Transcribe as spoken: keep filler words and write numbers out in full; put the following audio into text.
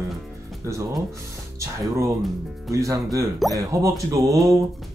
그래서 자, 요런 의상들, 네, 허벅지도.